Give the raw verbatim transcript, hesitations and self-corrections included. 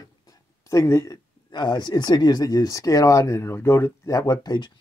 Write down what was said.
thing that uh, insignias that you scan on, and it'll go to that web page.